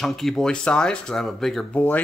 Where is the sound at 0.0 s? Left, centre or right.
Centre.